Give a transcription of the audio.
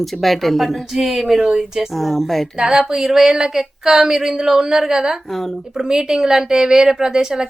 నుంచి బయట అప్పటి వెళ్ళిన. నుంచి మీరు ఇది చేస్తున్నారు. బయట. దాదాపు 20 ఏళ్ళకి ఎక్క మీరు ఇందులో ఉన్నారు కదా. అవును. ఇప్పుడు మీటింగ్లు అంటే వేరే ప్రదేశాలకు.